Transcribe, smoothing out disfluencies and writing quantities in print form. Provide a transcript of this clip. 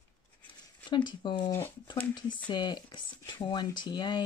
24, 26, 28.